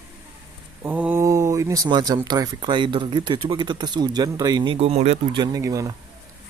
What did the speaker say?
Oh, ini semacam traffic rider gitu ya. Coba kita tes hujan, rainy, gue mau lihat hujannya gimana.